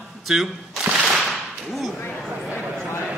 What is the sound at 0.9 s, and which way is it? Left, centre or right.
Whip, right.